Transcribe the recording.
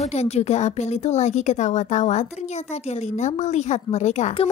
Dan juga Abel itu lagi ketawa-tawa, ternyata Delina melihat mereka.